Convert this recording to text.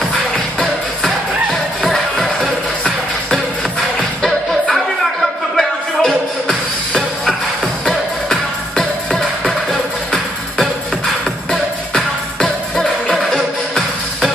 I did not come to play with you.